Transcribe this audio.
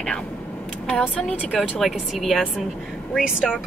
Now, I also need to go to like a CVS and restock